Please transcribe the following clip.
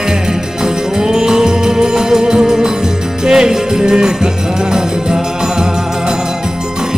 Doutor, que explicação me dá?